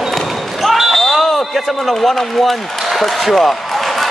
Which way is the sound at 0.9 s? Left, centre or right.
Centre.